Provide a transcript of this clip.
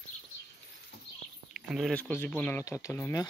Îmi doresc o zi bună la toată lumea.